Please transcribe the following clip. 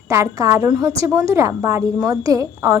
তার কারণ হচ্ছে বন্ধুরা, বাড়ির মধ্যে।